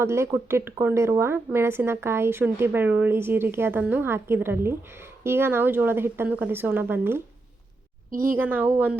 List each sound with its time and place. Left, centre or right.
0.0 s a woman's voice: centre
8.3 s a woman's voice: centre